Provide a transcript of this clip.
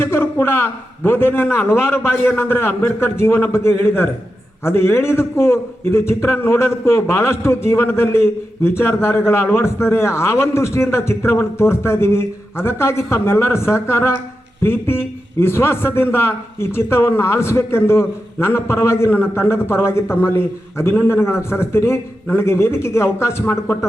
ಶಿಕ್ಷಕರು ಕೂಡ ಬೋಧನೆಯನ್ನು ಹಲವಾರು ಬಾರಿ ಏನಂದರೆ ಅಂಬೇಡ್ಕರ್ ಜೀವನ ಬಗ್ಗೆ ಹೇಳಿದ್ದಾರೆ. ಅದು ಹೇಳಿದ್ದಕ್ಕೂ ಇದು ಚಿತ್ರ ನೋಡೋದಕ್ಕೂ ಭಾಳಷ್ಟು ಜೀವನದಲ್ಲಿ ವಿಚಾರಧಾರೆಗಳು ಅಳವಡಿಸ್ತಾರೆ. ಆ ಒಂದು ದೃಷ್ಟಿಯಿಂದ ಚಿತ್ರವನ್ನು ತೋರಿಸ್ತಾ ಇದ್ದೀವಿ. ಅದಕ್ಕಾಗಿ ತಮ್ಮೆಲ್ಲರ ಸಹಕಾರ, ಪ್ರೀತಿ, ವಿಶ್ವಾಸದಿಂದ ಈ ಚಿತ್ರವನ್ನು ಆಲಿಸಬೇಕೆಂದು ನನ್ನ ಪರವಾಗಿ, ನನ್ನ ತಂಡದ ಪರವಾಗಿ ತಮ್ಮಲ್ಲಿ ಅಭಿನಂದನೆಗಳನ್ನು ಸಲ್ಲಿಸ್ತೀನಿ. ನನಗೆ ವೇದಿಕೆಗೆ ಅವಕಾಶ ಮಾಡಿಕೊಟ್ಟ.